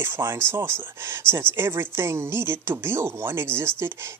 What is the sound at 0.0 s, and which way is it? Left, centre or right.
Speech, right.